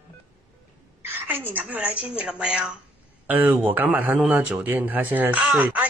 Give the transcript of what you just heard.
哎，你男朋友来接你了没呀？我刚把他弄到酒店，他现在睡。啊。